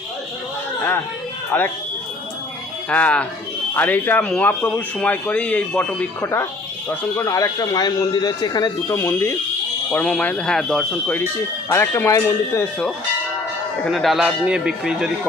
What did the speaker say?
হ্যাঁ, আরেক, হ্যাঁ, আর এইটা মহাপ্রভুর সময় করেই এই বটবৃক্ষটা দর্শন করুন। আর একটা মায়ের মন্দির রয়েছে এখানে, দুটো মন্দির পরমা মায়ের। হ্যাঁ, দর্শন করে দিচ্ছি। আর একটা মায়ের মন্দিরতে এসো, এখানে ডালা নিয়ে বিক্রি যদি।